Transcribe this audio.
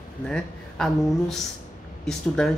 né? Alunos, estudantes.